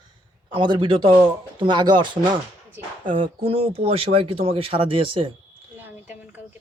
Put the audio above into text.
আমাদের ভিডিও তো তুমি আগে আসছো না? জি। কোনো প্রবাসী ভাই কি তোমাকে সাড়া দিয়েছে? না, আমি তেমন কাউকে।